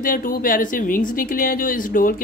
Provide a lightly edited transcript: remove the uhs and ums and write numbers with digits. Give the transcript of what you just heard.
To प्यारे से wings निकले हैं जो इस डोल के।